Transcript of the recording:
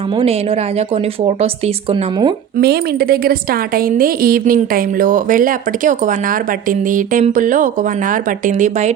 నేను రాజా కొన్ని ఫొటోస్ తీసుకున్నాము. మేము ఇంటి దగ్గర స్టార్ట్ అయింది ఈవినింగ్ టైంలో. వెళ్ళేప్పటికి ఒక 1 అవర్ పట్టింది. టెంపుల్లో ఒక 1 అవర్ పట్టింది. బయట.